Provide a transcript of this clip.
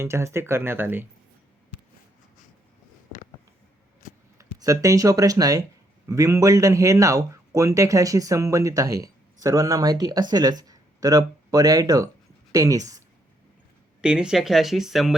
यांच्या हस्ते करण्यात आले. 87वा प्रश्न आहे, विम्बल्डन हे नाव कोणत्या खेळाशी संबंधित आहे? सर्वांना माहिती असेलच, तर पर्याय ड, टेनिस. टेनिस या खेळाशी संबंधित.